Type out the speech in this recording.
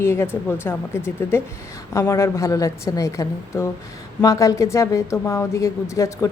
গেছে, বলছে আমাকে যেতে দে, আমার আর ভালো লাগছে না এখানে। তো মা কালকে যাবে, তো মা ওদিকে গুজগাছ।